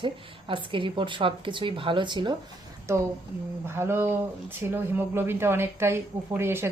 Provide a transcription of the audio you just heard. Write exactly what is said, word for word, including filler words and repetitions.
আজকে রিপোর্ট সব কিছুই ভালো ছিল, তো ভালো ছিল, হিমোগ্লোবিনটা অনেকটাই উপরে এসে।